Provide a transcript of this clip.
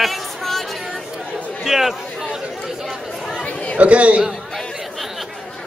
Thanks, Roger. Yes. Okay.